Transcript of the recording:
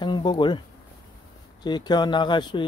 행복을 지켜나갈 수.